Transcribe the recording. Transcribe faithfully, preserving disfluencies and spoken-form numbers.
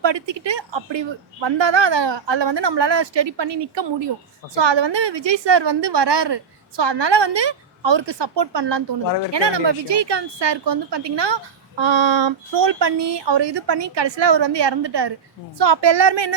படுத்திக்கிட்டு அப்படி வந்தால் தான் அதை அதில் வந்து நம்மளால ஸ்டடி பண்ணி நிற்க முடியும். ஸோ அதை வந்து விஜய் சார் வந்து வராரு. ஸோ அதனால வந்து அவருக்கு சப்போர்ட் பண்ணலாம்னு தோணுது. ஏன்னா வரவேற்க வேண்டிய நம்ம விஜயகாந்த் சாருக்கு வந்து பார்த்தீங்கன்னா ட்ரோல் பண்ணி அவர் இது பண்ணி கடைசியில் அவர் வந்து இறந்துட்டாரு. ஸோ அப்போ எல்லாருமே என்ன